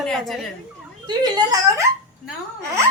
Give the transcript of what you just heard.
তুই ফিল্টার লাগাও না? না।